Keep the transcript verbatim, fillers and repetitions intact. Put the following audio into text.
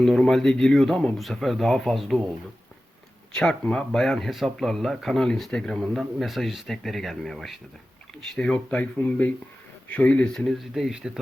Normalde geliyordu ama bu sefer daha fazla oldu. Çakma bayan hesaplarla kanal Instagram'ından mesaj istekleri gelmeye başladı. İşte yok Tayfun Bey şöylesiniz de işte.